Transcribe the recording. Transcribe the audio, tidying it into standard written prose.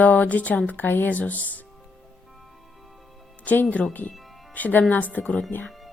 Do Dzieciątka Jezus. Dzień drugi, 17 grudnia.